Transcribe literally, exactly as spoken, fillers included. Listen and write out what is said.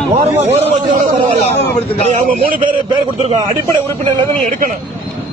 ஓரம் வச்சா பரவாயில்ல. நீ அவங்க மூணு பேரு பேர் கொடுத்துருக்காங்க. அடிப்படை உறுப்பினர்ல இருந்து நீ எடுக்கணும்.